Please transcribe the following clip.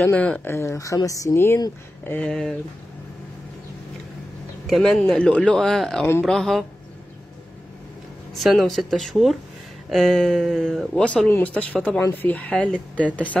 جنى 5 سنين، كمان لؤلؤة عمرها سنة و6 شهور. وصلوا المستشفى طبعا في حالة تسمم.